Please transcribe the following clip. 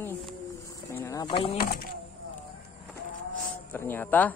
Mainan apa ini? Ternyata.